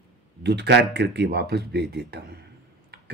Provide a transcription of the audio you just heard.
दुत्कार करके वापस भेज देता हूँ।